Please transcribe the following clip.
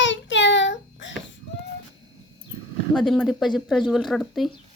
मध्ये मध्ये प्रज्वल रडतोय.